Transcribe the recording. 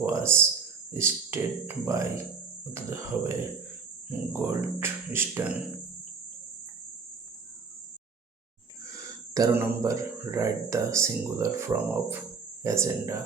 Was stated by, উত্তর হবে Goldstein. 13 number, write the singular form of agenda.